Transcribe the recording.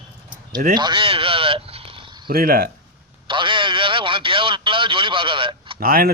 எது? பகைய இருக்காத. புரியல. பகைய இருக்காத, உனக்கு தேவையில்லாத ஜோலி பார்க்காத. நான் என்ன?